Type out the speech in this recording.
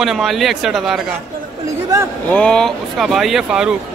उन्हें मान लिया 61,000 का। वो उसका भाई है फारूक।